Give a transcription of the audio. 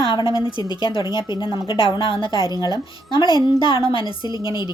ആവണമെന്ന് ചിന്തിക്കാൻ തുടങ്ങിയാൽ പിന്നെ നമുക്ക് ഡൗൺ ആവുന്ന കാര്യങ്ങളും നമ്മൾ എന്താണോ മനസ്സിൽ ഇങ്ങനെ.